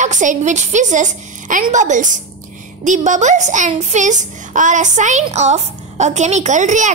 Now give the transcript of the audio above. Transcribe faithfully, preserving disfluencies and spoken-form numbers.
Dioxide which fizzes and bubbles. The bubbles and fizz are a sign of a chemical reaction.